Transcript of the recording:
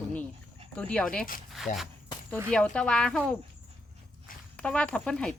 ตัวนี้ ตัวเดียวเด้ จ้ะ ตัวเดียวแต่ว่าถ้าเพิ่นให้